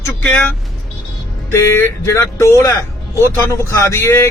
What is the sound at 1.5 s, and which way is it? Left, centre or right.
Speech, centre.